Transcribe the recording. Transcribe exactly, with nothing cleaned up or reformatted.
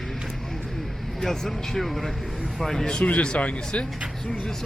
Yazın şey olarak faaliyet. Su Müzesi hangisi? Su Müzesi.